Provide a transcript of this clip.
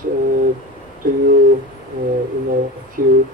To you in a few.